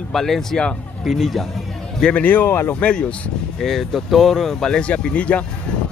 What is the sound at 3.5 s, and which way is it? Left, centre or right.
Speech, centre.